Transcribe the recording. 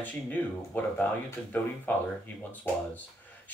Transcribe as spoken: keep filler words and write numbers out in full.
She knew what a valiant and doting father he once was.